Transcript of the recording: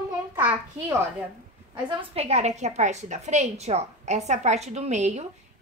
Montar aqui, olha, nós vamos pegar aqui a parte da frente, ó, essa parte do meio.